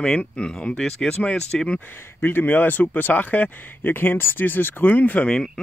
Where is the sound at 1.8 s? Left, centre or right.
Left.